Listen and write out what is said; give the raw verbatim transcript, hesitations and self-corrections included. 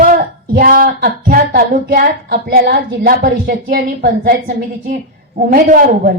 ह्या अख्ख्या तालुक्यात आपल्याला जिल्हा परिषदची आणि पंचायत समितीची उमेदवार उभारले.